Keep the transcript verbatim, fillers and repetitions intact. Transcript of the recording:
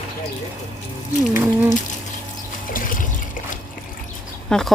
อืม